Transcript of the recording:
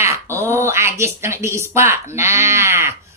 Oh, Ajis nang di Ispa. Nah,